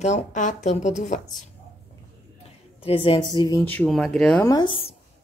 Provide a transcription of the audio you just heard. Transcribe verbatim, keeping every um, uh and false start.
Então, a tampa do vaso. trezentos e vinte e uma gramas.